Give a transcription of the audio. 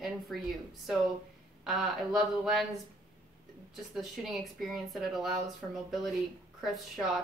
and for you. So I love the lens, just the shooting experience that it allows for mobility, crisp shots.